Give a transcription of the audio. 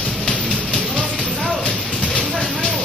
1, 2 y cruzados. Cruza de nuevo.